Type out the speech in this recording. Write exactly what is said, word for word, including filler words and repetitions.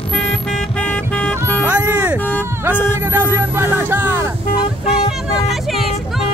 Aí, nossa amiga Delziane Guajajara. Vamos sair na luta, gente.